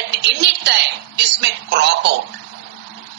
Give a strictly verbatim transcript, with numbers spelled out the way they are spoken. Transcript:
At any time, this may crop out.